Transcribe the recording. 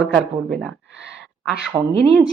দরকার পড়বে না। আর সঙ্গে নিয়েছি।